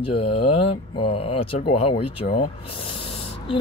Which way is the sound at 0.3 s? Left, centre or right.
Centre.